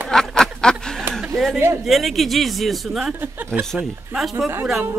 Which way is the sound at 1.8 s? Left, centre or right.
Centre.